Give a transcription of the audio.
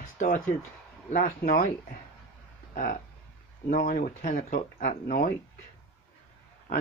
Started last night at 9 or 10 o'clock at night.